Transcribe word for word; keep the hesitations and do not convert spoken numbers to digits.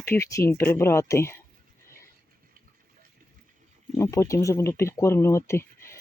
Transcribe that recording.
Півтінь прибрати. Ну, потім вже буду підкормлювати.